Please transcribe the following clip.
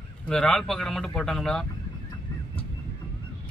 இந்த இறால் பக்கோடா மட்டும் போட்டாங்கன்னா.